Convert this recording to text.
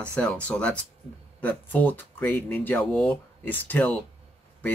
Cell. So that's the fourth Great Ninja War is still.